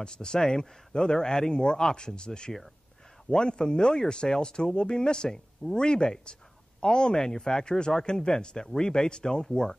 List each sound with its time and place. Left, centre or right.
0.0 s speech: left